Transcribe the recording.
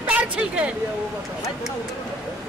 पैर छिल गए।